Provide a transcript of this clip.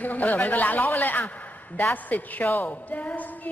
เออไม่เป็นไรร้องไปเลยอ่ะ Does it show? Does.